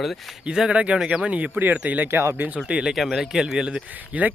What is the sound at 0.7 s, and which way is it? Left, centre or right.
Speech, right.